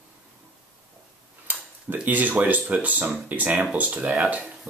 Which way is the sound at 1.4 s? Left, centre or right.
Right.